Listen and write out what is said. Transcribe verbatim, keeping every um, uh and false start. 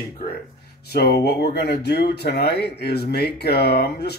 Secret. So what we're gonna do tonight is make, uh, I'm just